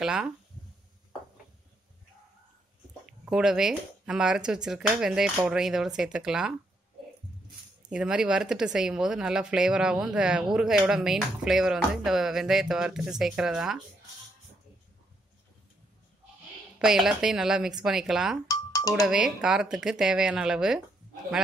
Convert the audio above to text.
கூடவே நம்ம அரைச்சி வச்சுருக்க வெந்தய பவுடரையும் இதோடு சேர்த்துக்கலாம். இது மாதிரி வறுத்துட்டு செய்யும்போது நல்லா ஃப்ளேவராகவும் இந்த ஊறுகாயோட மெயின் ஃப்ளேவர் வந்து இந்த வெந்தயத்தை வறுத்துட்டு சேர்க்குறது தான். இப்போ எல்லாத்தையும் நல்லா மிக்ஸ் பண்ணிக்கலாம். கூடவே காரத்துக்கு தேவையான அளவு.